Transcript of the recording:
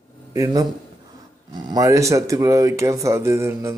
ഇന്നും മഴ ശക്തി പ്രാപിക്കാൻ സാധ്യതയുണ്ടെന്ന്.